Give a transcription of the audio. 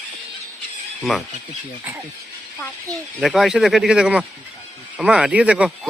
মা। দেখো, আইসে দেখো, এদিকে দেখো মা। মা, এদিকে দেখো।